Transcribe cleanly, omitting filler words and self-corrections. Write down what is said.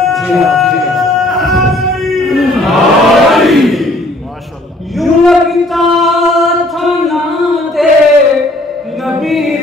यूं लगता था नाते नबी।